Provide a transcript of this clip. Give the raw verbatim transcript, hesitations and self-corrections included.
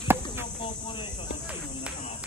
コーポレーションのチームの皆様。